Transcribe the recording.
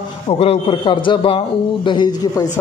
ओकरा ऊपर कर्जा बा, उ दहेज के पैसा।